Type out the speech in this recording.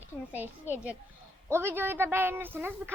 İkinci serisi gelecek. O videoyu da beğenirseniz bir